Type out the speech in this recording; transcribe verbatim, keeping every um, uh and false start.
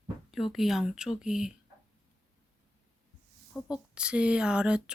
여기 양쪽이 허벅지 아래쪽.